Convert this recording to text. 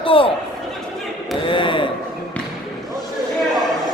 또. 네.